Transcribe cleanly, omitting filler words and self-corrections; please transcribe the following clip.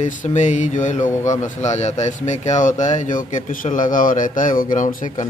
इसमें ही जो है लोगों का मसला आ जाता है। इसमें क्या होता है, जो कैपेसिटर लगा हुआ रहता है वो ग्राउंड से।